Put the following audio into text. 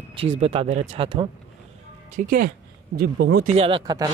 चीज़ बता देना चाहता हूँ, ठीक है, जो बहुत ही ज़्यादा खतरनाक।